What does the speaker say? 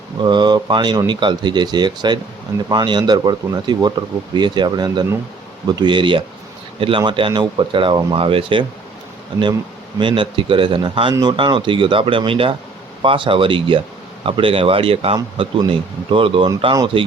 પાણીનો નિકાલ થઈ જાય છે એક સાઈડ અને પાણી અંદર પડતું નથી, વોટરપ્રૂફ રહે છે આપણે અંદરનું બધું એરિયા. એટલા માટે આને ઉપર ચડાવવામાં આવે છે અને મહેનતથી કરે છે. અને સાંજનો ટાણો થઈ ગયો તો આપણે માંડ્યા પાછા વળી ગયા. આપણે કાંઈ વાડીએ કામ હતું નહીં, ઢોર દોવાનું ટાણું થઈ.